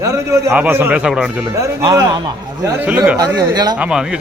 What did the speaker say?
ஆபாசம் பேசக்கூடாதுன்னு சொல்லுங்க. ஆமா ஆமா. சொல்லுங்க. ஆமா, நீங்க.